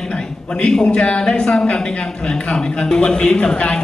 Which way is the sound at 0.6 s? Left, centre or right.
Centre.